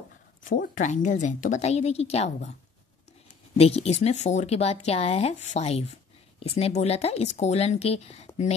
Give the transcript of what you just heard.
4 triangles हैं। तो बताइए देखिए क्या होगा। देखिए इसमें 4 के बाद क्या आया है, 5। इसने बोला था इस कोलन के में।